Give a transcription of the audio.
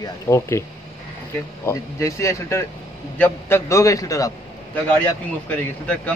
Okay. Okay, जैसे accelerator जब तक दोगे एक्सीलेटर आप, तब गाड़ी आपकी मूव करेगी। एक्सीलेटर कम।